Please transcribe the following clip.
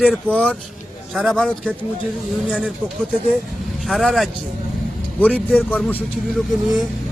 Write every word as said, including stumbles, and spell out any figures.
এরপর সারা ভারত ক্ষেত মজুর ইউনিয়নের পক্ষ থেকে সারা রাজ্যে গরিবদের কর্মসূচিগুলোকে নিয়ে।